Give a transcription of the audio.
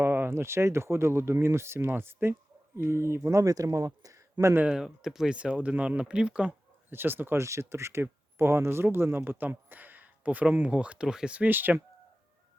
Ночей доходило до мінус 17, і вона витримала. У мене теплиця одинарна плівка, чесно кажучи, трошки погано зроблена, бо там по фрамугах трохи свище.